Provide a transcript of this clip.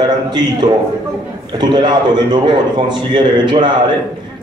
Garantito e tutelato nel mio ruolo di consigliere regionale.